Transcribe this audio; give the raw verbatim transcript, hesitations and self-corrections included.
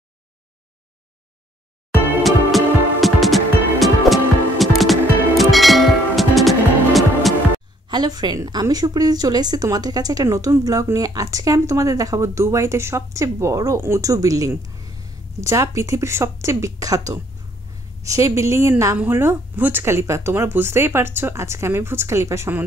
Hello friend, আমি সুপ্রীতি চলে এসেছি তোমাদের কাছে একটা নতুন ব্লগ নিয়ে। আজকে আমি তোমাদের দেখাবো দুবাইতে সবচেয়ে বড় উঁচু বিল্ডিং, যা পৃথিবীর সবচেয়ে বিখ্যাত। সেই বিল্ডিংয়ের নাম হলো বুর্জ খলিফা। তোমরা বুঝতেই পারছো আজকে আমি বুর্জ খলিফা সম্বন্ধে।